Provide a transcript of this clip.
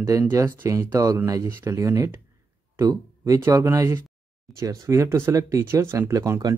Then just change the organizational unit to which organization? Teachers. We have to select teachers and click on continue.